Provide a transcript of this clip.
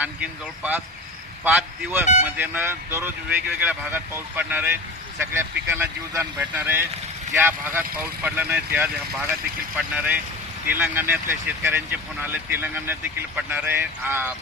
आणखीन जवळपास 5 दिवस म्हणजे ना दररोज वेगवेगळ्या भागात पाऊस पडणार आहे. सगळ्या पिकांना जीवदान भेटणार आहे. ज्या भागात पाऊस पडला नाही त्या भागात देखील पडणार आहे. तेलंगणातल्या शेतकऱ्यांचे फोन आले, तेलंगणात देखील पडणार आहे.